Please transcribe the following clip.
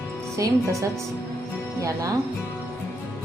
Same तसंच याला.